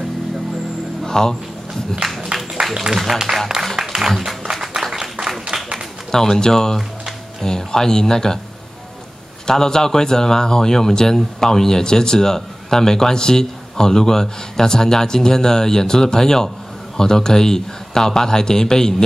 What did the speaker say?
好，谢谢大家。那我们就欢迎那个，大家都知道规则了吗？哦，因为我们今天报名也截止了，但没关系哦。如果要参加今天的演出的朋友，哦，都可以到吧台点一杯饮料。